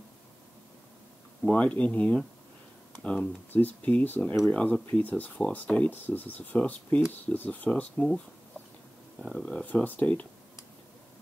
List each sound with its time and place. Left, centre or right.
1.5 s speech: centre
9.2 s speech: centre
9.7 s speech: centre